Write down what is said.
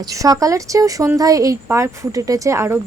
সকালের চেয়েও সন্ধ্যায় এই পার্ক ফুটে উঠেছে আরও।